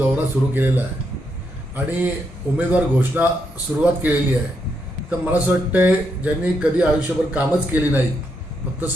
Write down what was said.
दौरा सुरू केलेला आहे आणि उमेदवार घोषणा सुरुवात केलेली आहे. तर मला असं वाटतंय, ज्यांनी कधी आयुष्यभर कामच केली नाही, फक्त.